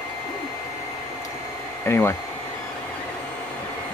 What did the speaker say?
Anyway.